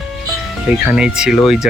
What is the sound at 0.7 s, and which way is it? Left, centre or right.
Speech, centre.